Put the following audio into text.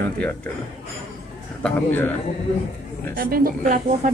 Nanti ada tahap ya. Tapi untuk pelaku.